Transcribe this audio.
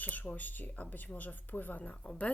Przyszłości, a być może wpływa na obecność.